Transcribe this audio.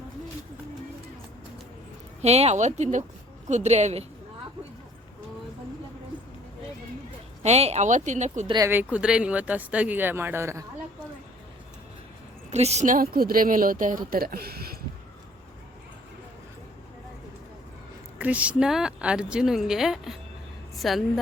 ಹೇ, ಅವತ್ತಿಂದ ಕುದುರೆ ಅವೆ. ಹೇ, ಅವತ್ತಿಂದ ಕುದುರೆ ಅವೆ. ಕುದುರೆ ಇವತ್ತು ಹೊಸ್ದಾಗಿ ಮಾಡೋರ. ಕೃಷ್ಣ ಕುದುರೆ ಮೇಲೆ ಹೋಗ್ತಾ ಇರ್ತಾರೆ. ಕೃಷ್ಣ ಅರ್ಜುನಂಗೆ ಸಂದ.